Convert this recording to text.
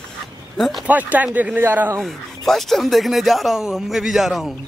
First time देखने जा रहा हूँ। फर्स्ट टाइम देखने जा रहा हूँ, मैं भी जा रहा हूँ।